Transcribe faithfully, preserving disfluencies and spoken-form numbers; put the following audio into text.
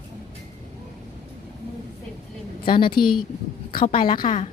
เจ้าหน้าที่เข้าไปแล้วค่ะ